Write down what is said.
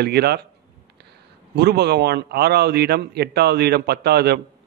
செல்கிறார். குரு பகவான் 6வது இடம், 8வது இடம், 10வது இடம்.